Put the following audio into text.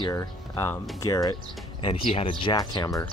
Here, Garrett, and he had a jackhammer.